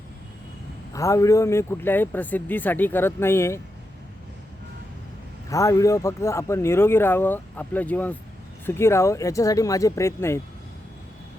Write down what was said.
हा व्हिडिओ मी कुठल्याही प्रसिद्धीसाठी करत नाही आहे. हा व्हिडिओ फक्त आपण निरोगी राहावं, आपलं जीवन सुखी राहावं याच्यासाठी माझे प्रयत्न आहेत.